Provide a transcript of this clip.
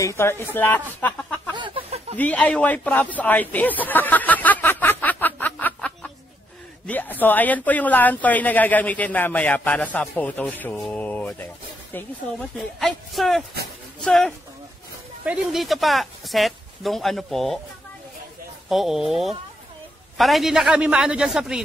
Slash DIY props artist. So, ayan po yung lantern na gagamitin mamaya para sa photo shoot. Ayan. Thank you so much. Ay, sir! Sir! Pwedeng dito pa set nung ano po? Oo. Para hindi na kami maano dyan sa print.